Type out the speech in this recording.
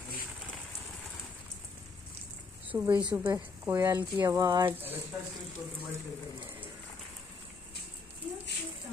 सुबह ही सुबह कोयल की आवाज।